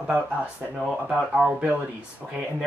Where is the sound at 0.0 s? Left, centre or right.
Centre.